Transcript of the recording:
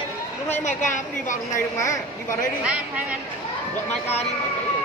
Lúc nãy Mai Ca cũng đi vào đường này được mà, đi vào đây đi. Khoan anh. Gọi Mai Ca đi.